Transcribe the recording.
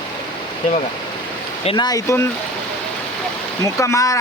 हे बघा, हे ना इथून मुक्का मार.